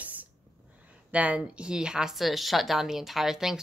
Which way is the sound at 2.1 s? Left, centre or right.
Centre.